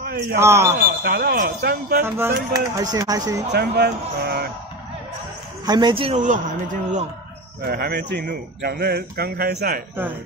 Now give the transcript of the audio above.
哎呀，打到了，3分， 3分， 3分，还行还行， 3分，还没进入洞，还没进入洞。对，还没进入，两队刚开赛。对。